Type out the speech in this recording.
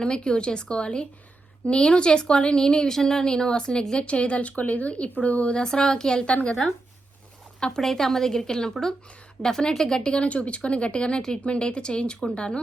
మనమే క్యూర్ చేసుకోవాలి. నేను చేసుకోవాలి. నేను ఈ విషయంలో నేను అసలు నెగ్లెక్ట్ చేయదలుచుకోలేదు. ఇప్పుడు దసరాకి వెళ్తాను కదా, అప్పుడైతే అమ్మ దగ్గరికి వెళ్ళినప్పుడు డెఫినెట్లీ గట్టిగానే చూపించుకొని గట్టిగానే ట్రీట్మెంట్ అయితే చేయించుకుంటాను.